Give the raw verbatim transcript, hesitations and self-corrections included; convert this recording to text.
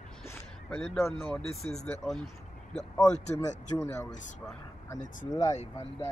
Well, you don't know, this is the un the ultimate Junior Whisper, and it's live and direct.